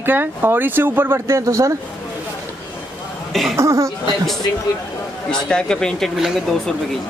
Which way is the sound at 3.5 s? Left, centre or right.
Right.